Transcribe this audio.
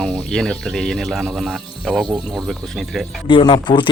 ನಾವು ಏನಿರ್ತದೆ ಏನಿಲ್ಲ ಅನ್ನೋದನ್ನು ಯಾವಾಗೂ ನೋಡಬೇಕು ಸ್ನೇಹಿತರೆ. ವಿಡಿಯೋನ ಪೂರ್ತಿ.